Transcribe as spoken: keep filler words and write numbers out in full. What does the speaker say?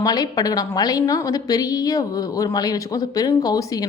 மலைப்படுகடாம். மலைன்னா வந்து பெரிய ஒரு மலையை வச்சுக்கோ. ஸோ பெருங்கௌசிகன்.